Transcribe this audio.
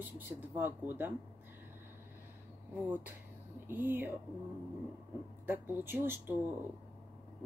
82 года. Вот. И так получилось, что